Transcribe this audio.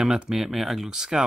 Med Aglog Scout.